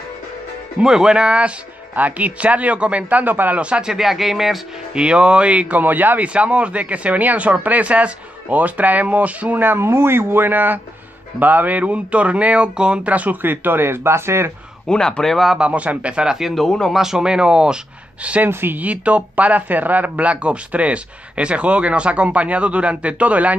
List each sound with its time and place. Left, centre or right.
0.7 s speech: centre; by 3.6 s right
3.6 s speech: right
3.9 s speech: centre
4.9 s speech: right
6.2 s speech: right
13.4 s speech: right
14.9 s a man's voice: centre
15.6 s speech: right
16.5 s a man's voice: centre
16.9 s speech: centre; by 18.5 s right
18.5 s speech: right
18.8 s speech: right